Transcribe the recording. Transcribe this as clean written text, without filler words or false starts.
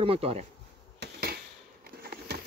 Următoarea.